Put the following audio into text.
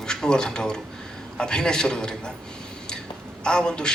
ವಿಷ್ಣುವರ್ಧನ್ರವರು ಅಭಿನಯಿಸಿರುವುದರಿಂದ ಆ ಒಂದು.